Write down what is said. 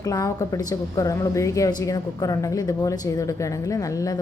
ക്ലാവൊക്കെ പിടിച്ച കുക്കർ, നമ്മൾ ഉപയോഗിക്കാൻ വെച്ചിരിക്കുന്ന കുക്കറുണ്ടെങ്കിൽ ഇതുപോലെ ചെയ്തെടുക്കുകയാണെങ്കിൽ.